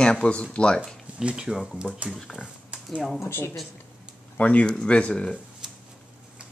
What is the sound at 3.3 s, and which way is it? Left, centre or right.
Speech, left.